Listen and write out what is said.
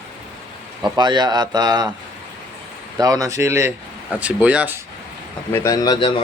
Papaya at dahon ng sili at sibuyas. At may tanglad dyan, mga.